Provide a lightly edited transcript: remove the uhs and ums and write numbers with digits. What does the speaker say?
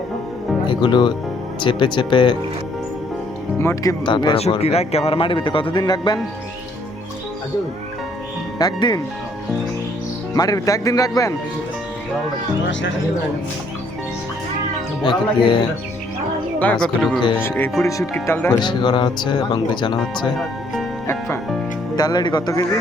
এগুলো চেপে চেপে মটকি শুটকি তারপরে ভরবে। রাখ আবার মাটির ভিতরে কতদিন রাখবেন? একদিন মাটির ভিতরে একদিন রাখবেন। একে দিয়ে লাগে কতটুকু মাছগুলোকে এই পুরি শুটকি তেল দেন? পরিষ্কার করা হচ্ছে এবং ভেজানো হচ্ছে। এক পা তেল রেডি কত কেজি?